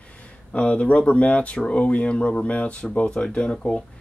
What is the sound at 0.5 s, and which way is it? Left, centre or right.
Speech, left.